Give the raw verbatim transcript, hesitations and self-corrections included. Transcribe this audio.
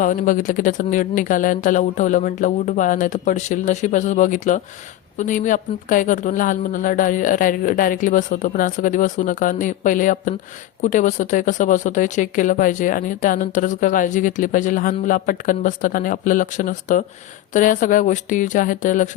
भावाने बघितलं की त्याचा नीट निघाला आणि त्याला उठवलं. म्हटलं, उठ बाळा, नाही तर पडशील. नशीब असं बघितलं. नेहमी आपण काय करतो, लहान मुलांना डायरे डायरेक्टली बसवतो, पण असं कधी बसवू नका. ने पहिले आपण कुठे बसवतोय, कसं बसवतोय चेक केलं पाहिजे आणि त्यानंतरच का काळजी घेतली पाहिजे. लहान मुलं पटकन बसतात आणि आपलं लक्ष नसतं. तर या सगळ्या गोष्टी ज्या आहेत त्या लक्ष.